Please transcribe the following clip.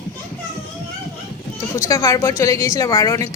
তো ফুচকা খাওয়ার পর চলে গিয়েছিলাম আরও অনেক।